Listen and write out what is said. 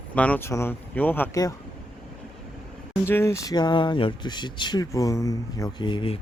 15,000원. 요거 갈게요. 현재 시간 12시 7분. 여기.